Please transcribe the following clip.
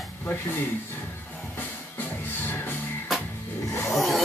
Flex your knees. Nice. There you go. Okay.